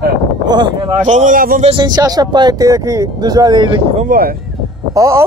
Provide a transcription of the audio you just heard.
Vamos lá, vamos ver se a gente acha a parteira aqui do Juarez aqui. Vambora. Ó.